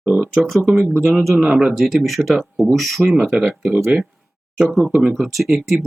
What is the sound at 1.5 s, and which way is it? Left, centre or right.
Speech, centre.